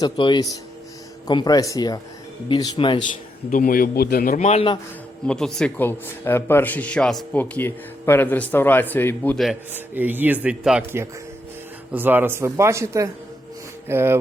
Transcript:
Тобто компресія більш-менш, думаю, буде нормальна. Мотоцикл перший час, поки перед реставрацією, буде їздити так, як зараз ви бачите.